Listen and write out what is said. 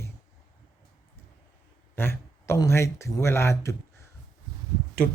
นะต้องให้ถึงเวลาจุด